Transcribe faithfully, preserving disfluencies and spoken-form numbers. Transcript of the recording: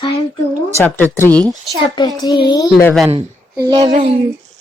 Five two Chapter three Chapter three eleven. Eleven.